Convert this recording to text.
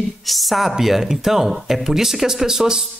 sábia. Então, é por isso que as pessoas